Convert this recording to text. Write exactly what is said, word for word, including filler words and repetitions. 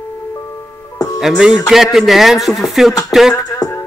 And when you get in the hands of a filthy thug,